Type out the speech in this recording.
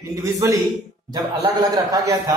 Individually जब अलग अलग रखा गया था।